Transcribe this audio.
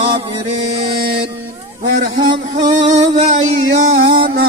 الصابرين وارحم حبيانا.